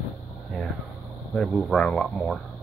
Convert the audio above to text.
Yeah, they move around a lot more.